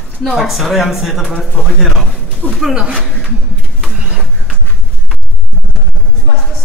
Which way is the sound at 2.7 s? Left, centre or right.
Centre.